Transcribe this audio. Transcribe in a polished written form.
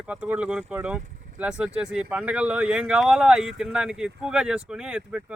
కొత్త గుడ్లు కొనుక్కోవడం, ప్లస్ వచ్చేసి పండగల్లో ఏం కావాలో అవి తినడానికి ఎక్కువగా చేసుకొని ఎత్తిపెట్టుకొని.